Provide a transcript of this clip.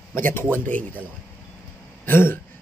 มันจะทวนตัวเองอยู่ตลอด เออ